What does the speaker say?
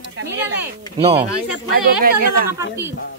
Mírame. No. Y se puede esto, lo van a partir.